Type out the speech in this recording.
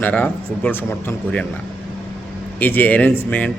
আপনারা ফুটবল সমর্থন করেন না। এই যে অ্যারেঞ্জমেন্ট।